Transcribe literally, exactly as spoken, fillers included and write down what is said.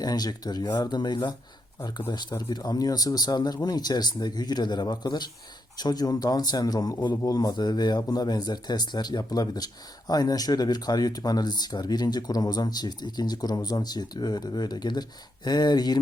Enjektör yardımıyla arkadaşlar bir amniyon sıvısı alınır. Bunun içerisindeki hücrelere bakılır. Çocuğun Down sendromu olup olmadığı veya buna benzer testler yapılabilir. Aynen şöyle bir karyotip analizi çıkar. Birinci kromozom çift, ikinci kromozom çift, böyle böyle gelir. Eğer yirmi